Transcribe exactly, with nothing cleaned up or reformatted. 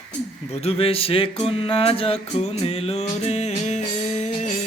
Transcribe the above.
বধূ বেশে কন্যা যখন এলো রে।